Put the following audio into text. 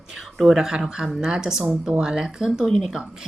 โดยราคาทองคำน่าจะทรงตัวและเคลื่อนตัวอยู่ในกรอบแค